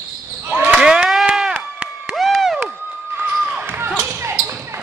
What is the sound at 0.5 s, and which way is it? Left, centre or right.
Basketball bounce, right.